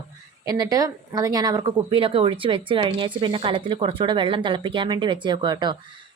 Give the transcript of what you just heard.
എന്നിട്ട് അത് ഞാൻ അവർക്ക് കുപ്പിയിലൊക്കെ ഒഴിച്ച് വെച്ച് കഴിഞ്ഞേച്ച് പിന്നെ കലത്തിൽ കുറച്ചുകൂടെ വെള്ളം തിളപ്പിക്കാൻ വേണ്ടി വെച്ചേക്കും കേട്ടോ.